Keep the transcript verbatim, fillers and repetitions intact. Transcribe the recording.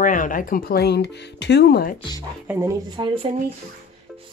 Around. I complained too much, and then he decided to send me.